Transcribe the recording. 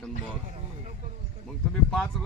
मग तुम्ही 5.